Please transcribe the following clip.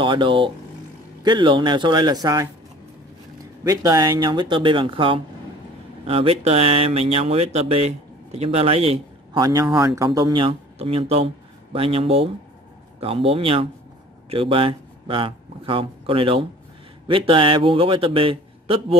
Tọa độ. Kết luận nào sau đây là sai? Vectơ A nhân vectơ B bằng 0. Vectơ A mà nhân với vectơ B thì chúng ta lấy gì? Hoành nhân hoành cộng tung nhân tung nhân tung, 3 nhân 4 cộng 4 nhân trừ 3 bằng 0. Câu này đúng. Vectơ A vuông góc vectơ B, tích vuông.